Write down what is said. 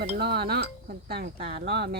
พิ่นรอเนาะเพิ่นตั้งตารอแม่